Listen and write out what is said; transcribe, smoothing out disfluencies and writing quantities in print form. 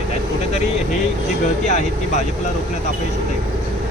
आहेत. कुठेतरी हे जी गळती आहे ती भाजपला रोखण्यात अपयश येत आहे.